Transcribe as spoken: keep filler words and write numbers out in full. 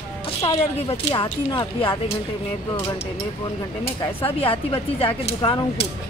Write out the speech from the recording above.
अब साढ़े आठ की बत्ती आती ना, अभी आधे घंटे में, दो घंटे में, पौन घंटे में, कैसा भी आती बत्ती जाके दुकानों को।